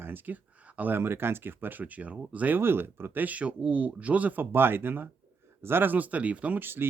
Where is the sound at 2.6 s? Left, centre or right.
Right.